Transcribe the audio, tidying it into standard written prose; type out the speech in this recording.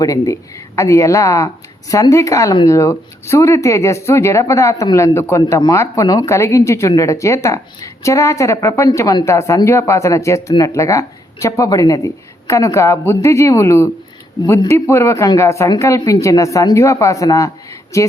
బడింది. అది ఎలా? సంధికాలంలో సూర్య తేజస్సు జడ పదార్థములందు కొంత మార్పును కలిగించుచుండట చేత చరాచర ప్రపంచమంతా సంధ్యోపాసన చేస్తున్నట్లుగా చెప్పబడినది. కనుక బుద్ధిజీవులు బుద్ధిపూర్వకంగా సంకల్పించిన సంధ్యోపాసన.